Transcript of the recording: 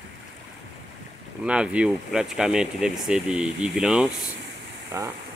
O navio praticamente deve ser de grãos, tá?